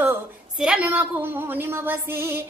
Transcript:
Sira min ma kumu ni ma basi.